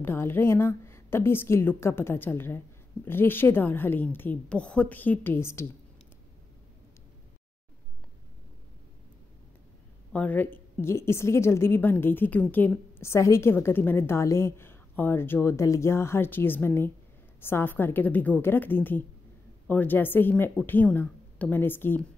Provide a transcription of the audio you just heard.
डाल रहे हैं ना तभी इसकी लुक का पता चल रहा है। रेशेदार हलीम थी, बहुत ही टेस्टी। और ये इसलिए जल्दी भी बन गई थी क्योंकि सहरी के वक्त ही मैंने दालें और जो दलिया हर चीज़ मैंने साफ़ करके तो भिगो के रख दी थी। और जैसे ही मैं उठी हूँ ना तो मैंने इसकी